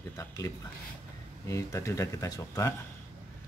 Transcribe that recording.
Kita klip. Ini tadi udah kita coba.